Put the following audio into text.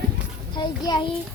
થઈ ગયા હી.